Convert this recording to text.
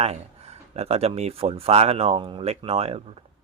แล้วก็จะมีฝนฟ้าคะนองเล็กน้อย